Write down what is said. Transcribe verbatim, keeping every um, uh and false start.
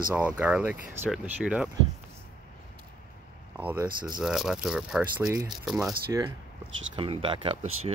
Is all garlic starting to shoot up. All this is uh, leftover parsley from last year, which is coming back up this year.